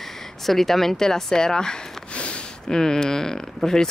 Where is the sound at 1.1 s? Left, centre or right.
Left.